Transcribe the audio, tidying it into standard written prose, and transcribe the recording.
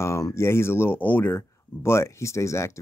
Yeah, he's a little older, but he stays active.